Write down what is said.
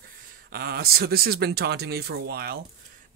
So this has been taunting me for a while.